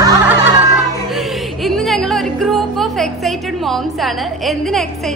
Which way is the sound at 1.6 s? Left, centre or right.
Centre.